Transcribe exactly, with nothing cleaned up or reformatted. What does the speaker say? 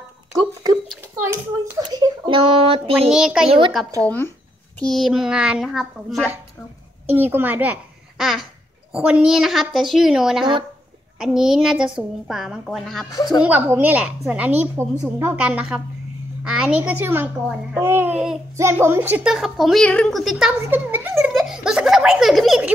กรุ๊บกรุ๊บซอยซอยซอย โนติ วันนี้ก็อยู่กับผมทีมงานนะครับมาอันนี้ก็มาด้วย อ่ะ คนนี้นะครับจะชื่อโนนะครับ อันนี้น่าจะสูงกว่ามังกรนะครับ สูงกว่าผมนี่แหละ ส่วนอันนี้ผมสูงเท่ากันนะครับ อ่าอันนี้ก็ชื่อมังกรนะครับ ส่วนผมชิตเตอร์ครับผมอย่าลืมกดติดตามเราสักสักไว้เกิดกับพี่